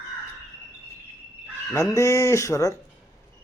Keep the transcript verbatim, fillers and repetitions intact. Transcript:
Nandeeswarar.